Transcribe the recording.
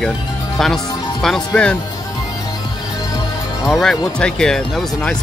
Good. Final spin. All right, we'll take it. That was a nice